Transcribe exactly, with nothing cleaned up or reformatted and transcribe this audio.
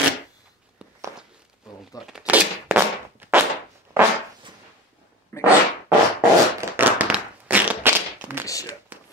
Little duct mixture. Mixture.